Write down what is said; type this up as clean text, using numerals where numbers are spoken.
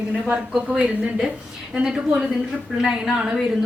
ഇങ്ങനെ വർക്കൊക്കെ വരുന്നുണ്ട്. എന്നിട്ട് പോലും ഇതിന് 999 ആണ് വരുന്നത്.